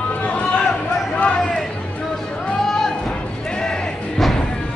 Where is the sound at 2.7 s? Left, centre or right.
Centre.